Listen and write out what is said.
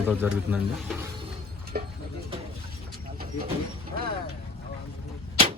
జరుగుతుందండి.